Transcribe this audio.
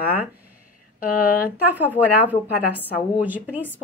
Tá? Tá favorável para a saúde, principalmente.